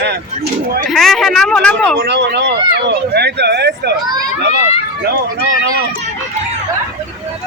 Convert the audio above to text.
হ্যাঁ হ্যাঁ, নামো নামো। নামো নামো নামো, এই তো এই তো, নামো নামো নামো নামো।